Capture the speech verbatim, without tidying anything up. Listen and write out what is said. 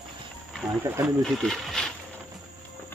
Nah, ikatkan dulu situ.